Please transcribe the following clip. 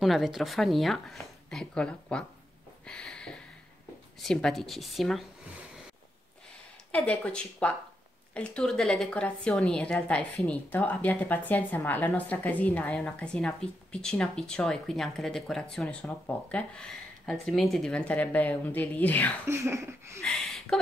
Una vetrofania, eccola qua, simpaticissima. Ed eccoci qua. Il tour delle decorazioni in realtà è finito, abbiate pazienza, ma la nostra casina è una casina piccina picciò e quindi anche le decorazioni sono poche, altrimenti diventerebbe un delirio. Come